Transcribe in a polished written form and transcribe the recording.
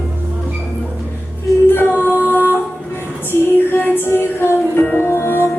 Дом, тихо, тихо в нем.